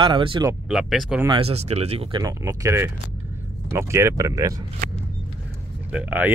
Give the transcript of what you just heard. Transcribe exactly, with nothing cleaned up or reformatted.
A ver si lo, la pesco en una de esas que les digo que no, no quiere, no quiere prender. Ahí.